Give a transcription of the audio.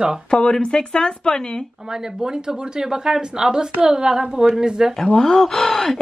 Favorim Sexense Bunny. Ama anne, Bonito Burrito'ya bakar mısın? Ablası da zaten favorimizdi. Wow.